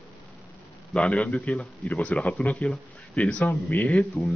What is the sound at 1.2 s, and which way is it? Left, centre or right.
A man's voice, left.